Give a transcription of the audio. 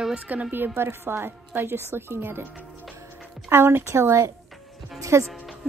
There was gonna be a butterfly by just looking at it. I want to kill it because.